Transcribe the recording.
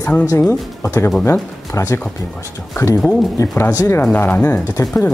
상징이 어떻게 보면 브라질 커피인 것이죠. 그리고 이 브라질이란 나라는 대표적인